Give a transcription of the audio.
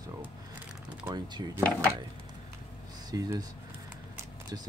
So I'm going to use my scissors just.